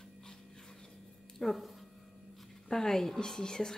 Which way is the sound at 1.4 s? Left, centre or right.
Centre.